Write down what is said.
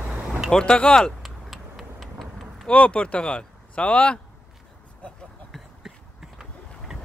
Portakal. O portakal. Ça va?